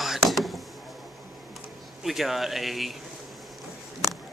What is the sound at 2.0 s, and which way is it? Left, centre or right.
Speech, centre.